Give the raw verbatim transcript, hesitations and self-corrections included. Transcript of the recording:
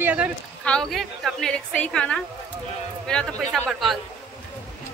अगर खाओगे तो अपने रिस्क से ही खाना, मेरा तो पैसा बर्बाद।